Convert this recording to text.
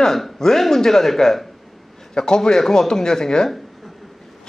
왜 문제가 될까요? 자, 거부해요. 그럼 어떤 문제가 생겨요?